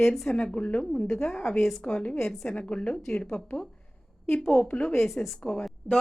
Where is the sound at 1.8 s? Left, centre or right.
Centre.